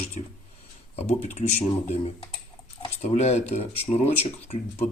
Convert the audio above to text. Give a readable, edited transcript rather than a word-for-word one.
Або підключення модемів. Вставляєте шнурочок.